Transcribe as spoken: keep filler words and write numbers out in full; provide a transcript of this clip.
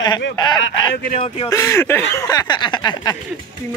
आयो के रे के हो?